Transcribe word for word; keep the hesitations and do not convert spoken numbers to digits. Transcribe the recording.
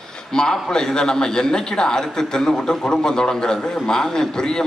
மாப்பிள்ளை இதை நம்ம என்னைக்கிட அறுத்து தின்னு விட்டு குடும்பம் தொடங்குறது. மாமன் பெரிய.